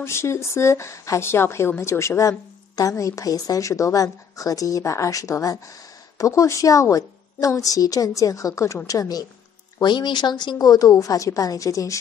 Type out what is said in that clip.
司还需要赔我们90万，单位赔30多万，合计120多万。不过需要我弄齐证件和各种证明。我因为伤心过度无法去办理这件事。